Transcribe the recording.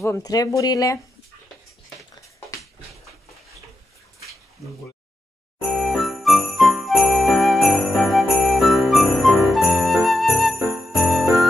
Treburile.